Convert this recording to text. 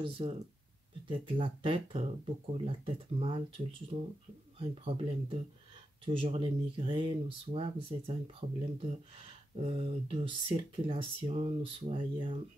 Peut-être la tête, beaucoup la tête mal, toujours un problème de toujours les migraines, ou soit vous êtes un problème de circulation, ou soit il y a.